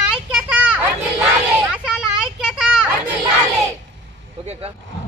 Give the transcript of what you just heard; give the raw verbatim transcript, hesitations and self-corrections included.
ఐక్యత, ఆశాల ఐక్యత. ఓకే అక్క.